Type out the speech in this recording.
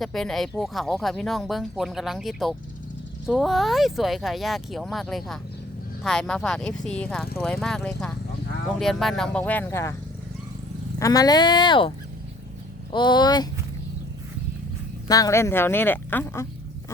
จะเป็นไอ้ภูเขาค่ะพี่น้องเบิ้งฝนกำลังที่ตก สวยสวยค่ะหญ้าเขียวมากเลยค่ะ ถ่ายมาฝาก FC ค่ะ สวยมากเลยค่ะ โรงเรียนบ้านหนองบักแว่นค่ะเอามาแล้ว โอ้ย นั่งเล่นแถวนี้แหละ เอ้าเอา